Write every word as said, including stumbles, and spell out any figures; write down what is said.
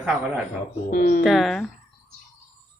ข้าวก็ได้ครับ อืม จ้ะ